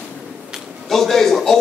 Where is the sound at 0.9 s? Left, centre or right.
Centre.